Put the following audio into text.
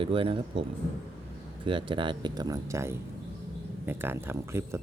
ด้วยนะครับผม เพื่อจะได้เป็นกำลังใจ ในการทำคลิป